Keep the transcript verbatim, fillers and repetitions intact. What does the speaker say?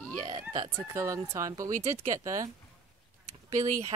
Yeah, that took a long time, but we did get there. Billy